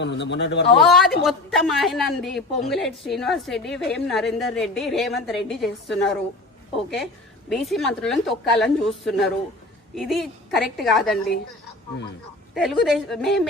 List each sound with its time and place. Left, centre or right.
0.0 s speech: left
0.8 s a man's voice: centre
7.5 s a man's voice: centre
12.5 s a man's voice: centre